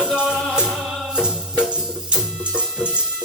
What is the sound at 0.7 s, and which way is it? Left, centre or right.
Music, centre.